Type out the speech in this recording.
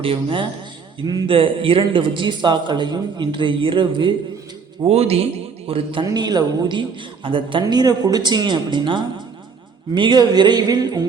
இந்த இரண்டு வஜீஃபாக்களையும் இன்றைய இரவு ஊதி ஒரு தண்ணியில் ஊதி அந்த தண்ணீரை குடிச்சிங்க அப்படின்னா மிக விரைவில்.